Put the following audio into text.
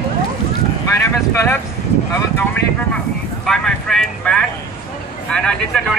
My name is Phillips. I was nominated by my friend Matt, and I did the donation.